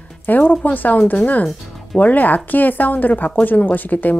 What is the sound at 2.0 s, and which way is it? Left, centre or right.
Speech, left.